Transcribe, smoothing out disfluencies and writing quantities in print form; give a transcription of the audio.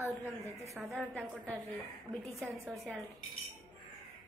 ಅವ್ರು ನಮ್ಮ ಜೊತೆ ಸ್ವಾತಂತ್ರ್ಯ ತಂದು ಕೊಟ್ಟಾರ್ರಿ, ಬ್ರಿಟಿಷರ್ನ ಸೋಲ್ಸ್ಯಾರ್ರಿ.